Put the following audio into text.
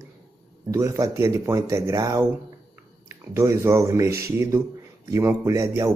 Duas fatias de pão integral, dois ovos mexidos e uma colher de.